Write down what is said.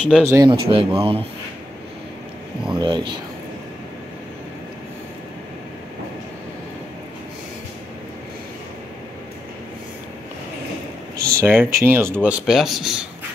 O desenho não tiver igual, né? Olha aí. Certinho as duas peças.